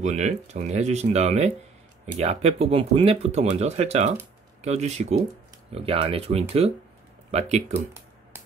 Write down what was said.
부분을 정리해 주신 다음에 여기 앞에 부분 본넷부터 먼저 살짝 껴주시고 여기 안에 조인트 맞게끔.